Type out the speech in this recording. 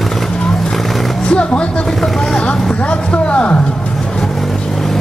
Sie haben heute mit dabei einen Traktor.